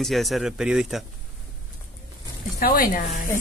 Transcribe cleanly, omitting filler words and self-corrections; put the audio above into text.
De ser periodista. Está buena.